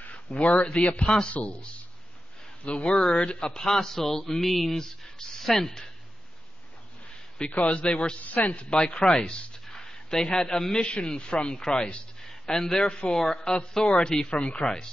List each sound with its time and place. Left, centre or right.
0.1 s a man's voice: left; by 5.9 s centre
7.3 s speech: left
8.2 s a man's voice: left
8.6 s a man's voice: left